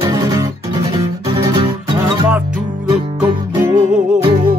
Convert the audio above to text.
I'm off to the Combo.